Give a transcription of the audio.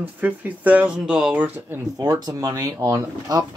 $50,000 in Forza money on Up.